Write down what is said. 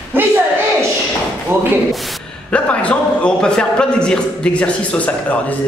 Ok. Là, par exemple, on peut faire plein d'exercices au sac. Alors, des